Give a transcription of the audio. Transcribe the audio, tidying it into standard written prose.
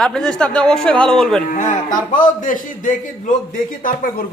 আপনি জিনিসটা আপনি অবশ্যই ভালো বলবেন। হ্যাঁ, তারপরও দেশি দেখি লোক দেখি তারপর গরু।